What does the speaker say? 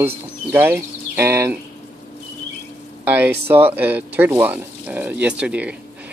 Guy, and I saw a third one yesterday.